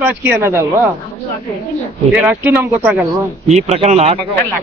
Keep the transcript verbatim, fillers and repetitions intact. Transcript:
ರಾಜಕೀಯ ಅನ್ನೋದಲ್ವಾ? ಏನ್ ಅಷ್ಟು ನಮ್ಗೆ ಗೊತ್ತಾಗಲ್ವಾ? ಈ ಪ್ರಕರಣ.